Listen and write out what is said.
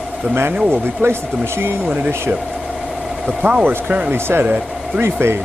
The manual will be placed at the machine when it is shipped. The power is currently set at 3-phase.